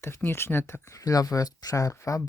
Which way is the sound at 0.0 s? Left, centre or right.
Left.